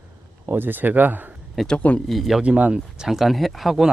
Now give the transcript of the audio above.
어제 제가 조금 여기만 잠깐 하고.